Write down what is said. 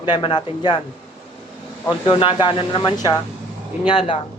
Problema natin dyan. Although nagana na naman siya, yun nga lang,